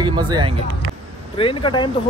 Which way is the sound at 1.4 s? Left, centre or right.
Centre.